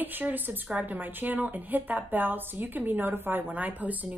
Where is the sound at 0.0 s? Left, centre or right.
Right.